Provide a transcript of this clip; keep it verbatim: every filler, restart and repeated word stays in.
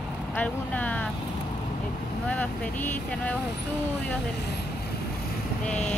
Algunas eh, nuevas pericias, nuevos estudios del, de